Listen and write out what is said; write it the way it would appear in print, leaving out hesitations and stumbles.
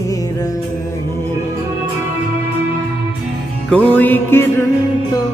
है, कोई किरण तो।